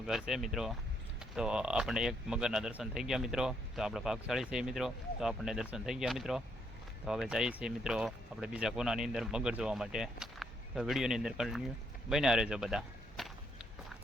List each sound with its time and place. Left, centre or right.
0.0 s speech: centre